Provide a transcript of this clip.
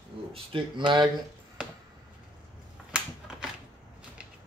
A little stick magnet.